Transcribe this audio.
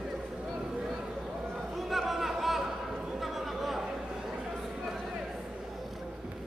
Afunda a mão na bola. Afunda a mão na bola.